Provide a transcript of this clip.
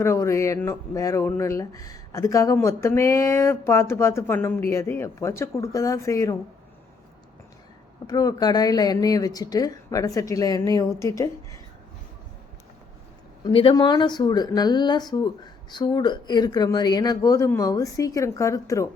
ஒரு எண்ணம், வேறு ஒன்றும் இல்லை. அதுக்காக மொத்தமே பார்த்து பார்த்து பண்ண முடியாது, எப்போவாச்சும் கொடுக்க தான் செய்கிறோம். அப்புறம் ஒரு கடாயில் எண்ணெயை வச்சுட்டு, வடை சட்டியில் எண்ணெயை ஊற்றிட்டு மிதமான சூடு, நல்லா சூடு இருக்கிற மாதிரி. ஏன்னா கோதுமை மாவு சீக்கிரம் கருத்துரும்.